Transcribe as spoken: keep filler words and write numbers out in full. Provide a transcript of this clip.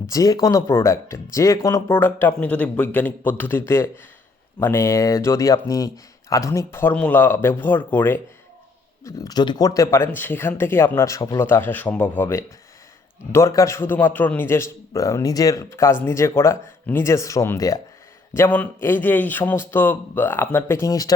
যে কোনো প্রোডাক্ট যে কোনো প্রোডাক্ট আপনি যদি বৈজ্ঞানিক পদ্ধতিতে, মানে যদি আপনি আধুনিক ফর্মুলা ব্যবহার করে যদি করতে পারেন, সেখান থেকেই আপনার সফলতা আসা সম্ভব হবে। দরকার শুধুমাত্র নিজের নিজের কাজ নিজে করা, নিজের শ্রম দেয়া। যেমন এই যে এই সমস্ত আপনার পেকিং।